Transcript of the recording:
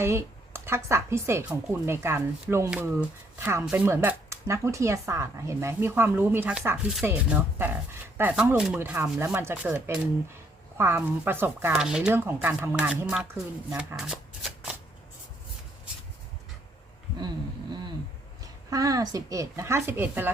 ทักษะพิเศษของคุณในการลงมือทำเป็นเหมือนแบบนักวิทยาศาสตร์อะเห็นไหมมีความรู้มีทักษะพิเศษเนาะแต่ต้องลงมือทำแล้วมันจะเกิดเป็นความประสบการณ์ในเรื่องของการทำงานให้มากขึ้นนะคะ51นะ51เป็น